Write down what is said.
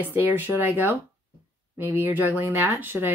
Stay or should I go? Maybe you're juggling that. Should I